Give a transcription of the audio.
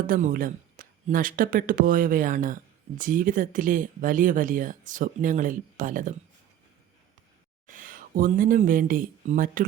മൂലം നഷ്ടപ്പെട്ടു പോയവയാണ് ജീവിതത്തിലെ വലിയ വലിയ സ്വപ്നങ്ങളിൽ പലതും. ഒന്നിനും വേണ്ടി.